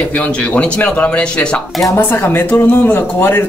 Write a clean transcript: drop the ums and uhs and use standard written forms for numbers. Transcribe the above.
345日目のドラム練習でした。いや、まさかメトロノームが壊れる。